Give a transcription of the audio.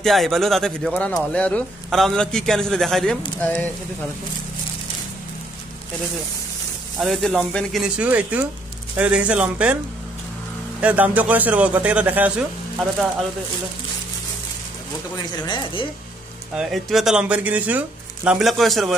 এতিয়া আহি পালো, তাতে ভিডিঅ' কৰা নহ'লে। আৰু আপোনালোক কি কি আনিছিলো দেখাই দিম। এইটো ভাল আছে, সেইটো আৰু এইটো লং পেণ্ট কিনিছো। এইটো দেখিছে লং পেণ্ট, এই দামটো কৈ আছো ৰ'ব, গোটেইকেইটা দেখাই আছো। আৰু এটা এইটো এটা লং পেণ্ট কিনিছো, দামবিলাক কৈ আছো ৰ'ব।